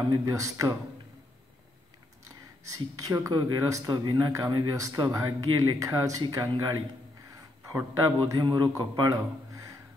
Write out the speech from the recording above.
କାମେ ବ୍ୟସ୍ତ। ଶିକ୍ଷକ ଗେରସ୍ତ ବିନା କାମେ ବ୍ୟସ୍ତ। ଭାଗ୍ୟେ ଲେଖାଅଛି କାଙ୍ଗାଳି। ଫଟା ବୋଧେ ମୋର କପାଳ।